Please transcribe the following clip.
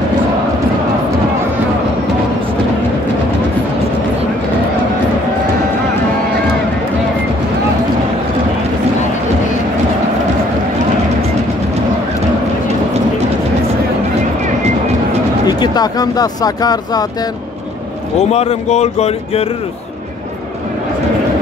İki takım da sakar zaten. Umarım gol görürüz.